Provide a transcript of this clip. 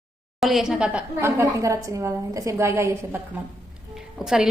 చేసిన కథ వంకర టింకర వచ్చింది వాళ్ళ. ఎంతసేపు గాయ గాయ చేసే బతుకమ్మ ఒకసారి.